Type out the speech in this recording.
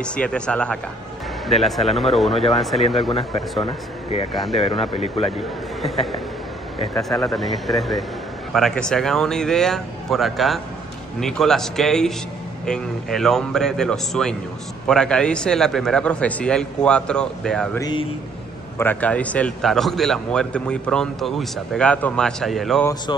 Hay 7 salas acá. De la sala número 1 ya van saliendo algunas personas que acaban de ver una película allí. Esta sala también es 3D. Para que se hagan una idea, por acá Nicolas Cage en El Hombre de los Sueños. Por acá dice la primera profecía el 4 de abril. Por acá dice el tarot de la muerte muy pronto. Uy, se ha pegado, Masha y el oso.